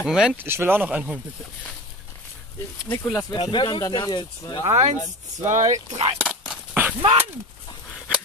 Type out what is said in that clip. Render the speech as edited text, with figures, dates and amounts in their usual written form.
Moment, ich will auch noch einen holen. Nikolas, wir dann danach zu zweit. 1, 2, 3. Mann!